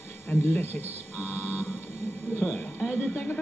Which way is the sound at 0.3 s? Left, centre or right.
Left.